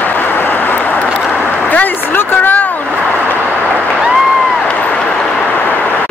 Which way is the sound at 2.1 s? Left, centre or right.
Left.